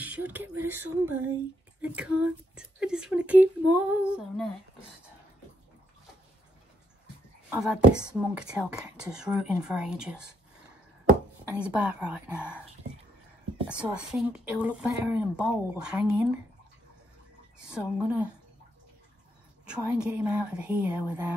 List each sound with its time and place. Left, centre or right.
0.0 s a sound: centre
0.7 s speech: centre
7.4 s speech: centre
11.5 s speech: centre
13.7 s speech: centre
17.6 s speech: centre
19.6 s speech: centre